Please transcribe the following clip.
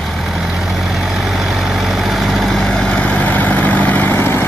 (no speech)